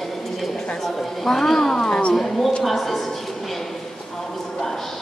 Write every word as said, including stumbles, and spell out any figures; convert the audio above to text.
Wow. More process you can uh, with brush.